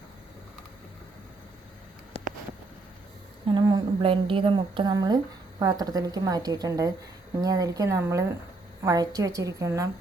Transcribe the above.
അങ്ങനെ ബ്ലെൻഡ് ചെയ്ത മുട്ട നമ്മൾ പാത്രത്തിലേക്ക് മാറ്റിയിട്ടുണ്ട്. ഇനി അതിലേക്ക് നമ്മൾ വഴറ്റി വെച്ചിരിക്കുന്ന